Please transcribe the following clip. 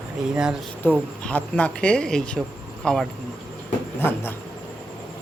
এনার তো ভাত না খেয়ে এইসব খাওয়ার ধান্দা।